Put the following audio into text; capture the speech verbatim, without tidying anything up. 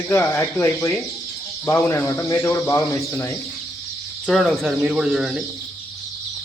Active అయిపోయి బాగున్నాయి అనమాట. మేత కూడా బాగా మేస్తున్నాయి. చూడండి ఒకసారి మీరు కూడా చూడండి.